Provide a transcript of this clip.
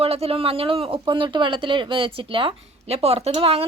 വെള്ളത്തിലും മഞ്ഞളും ഉപ്പൊന്നും ഇട്ട് വെള്ളത്തിൽ വെച്ചിട്ടില്ല. ഇല്ല, പുറത്തുനിന്ന് വാങ്ങുന്ന.